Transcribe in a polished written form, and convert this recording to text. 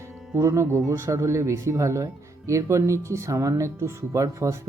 পুরনো গোবর সার হলে বেশি ভালো হয়। এরপর নিচ্ছি সামান্য একটু সুপার ফসফেট।